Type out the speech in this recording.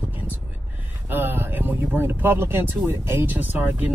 Into it. And when you bring the public into it, agents start getting